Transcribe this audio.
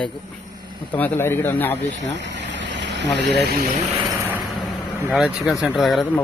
మొత్తం అయితే లైట్ గిట్ట అన్నీ ఆఫ్ చేసిన, మళ్ళీ గిరాకీ ఉంది. ఇంకా చికెన్ సెంటర్ దగ్గర అయితే.